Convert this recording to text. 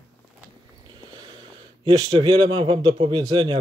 Jeszcze wiele mam wam do powiedzenia,